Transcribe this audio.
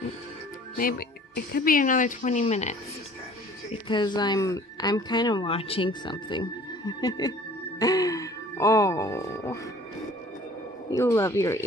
Maybe it could be another 20 minutes because I'm kind of watching something. Oh, you love your